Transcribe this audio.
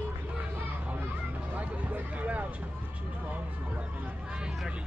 Michael, you got two out. 2 12s and 11.